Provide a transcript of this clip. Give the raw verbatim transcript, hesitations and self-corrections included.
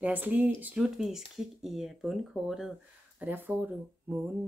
Lad os lige slutvis kigge i bundkortet, og der får du månen.